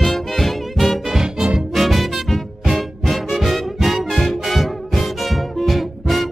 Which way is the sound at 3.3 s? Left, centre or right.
Centre.